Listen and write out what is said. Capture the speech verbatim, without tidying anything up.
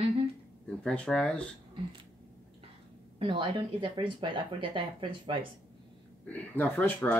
Mm-hmm. And French fries. No, I don't eat the French fries. I forget I have French fries. No, French fries.